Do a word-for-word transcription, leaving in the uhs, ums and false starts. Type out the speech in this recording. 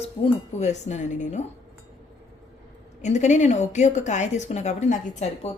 Spoon ఉప్పు వేస్తున్నానండి నేను. ఎందుకని నేను ఒకే ఒక కాయ తీసుకున్నా కాబట్టి నాకు ఇది సరిపోతుంది.